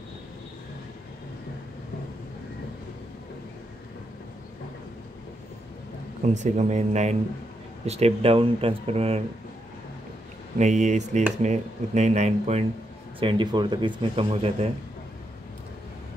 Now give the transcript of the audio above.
कम से कम है 9 step down transformer नहीं है, इसलिए इसमें उतना ही 9.74 तक इसमें कम हो जाता है।